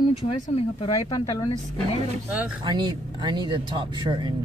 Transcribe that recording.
Mucho eso, mijo, pero hay pantalones negros. I need the top shirt and.